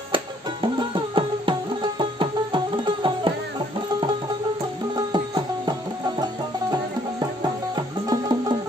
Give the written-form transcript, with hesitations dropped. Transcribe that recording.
(no speech)